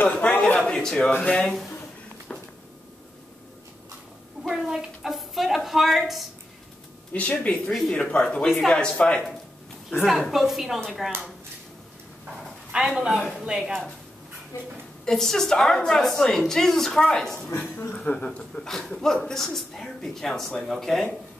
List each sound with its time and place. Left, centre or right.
0.1 s a man's voice: centre
0.7 s a sound: centre
1.3 s a woman's voice: centre
4.5 s a woman's voice: centre
7.1 s a woman's voice: left
10.0 s a woman's voice: centre
12.7 s a man's voice: centre
14.5 s a woman's voice: left
15.0 s a woman's voice: centre
17.9 s a woman's voice: centre